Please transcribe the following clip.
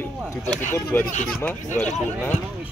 Dipersyukur 2005, 2006.